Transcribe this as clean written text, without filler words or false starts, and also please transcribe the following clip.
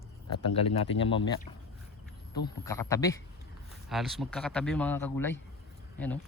Tatanggalin natin yan mamaya. Ito, magkakatabi. Halos magkakatabi mga kagulay. Ayan oh.